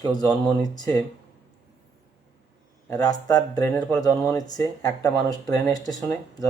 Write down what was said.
কেউ জন্ম নিচ্ছে রাস্তার ড্রেনের পরে জন্ম নিচ্ছে, একটা মানুষ ট্রেন স্টেশনে।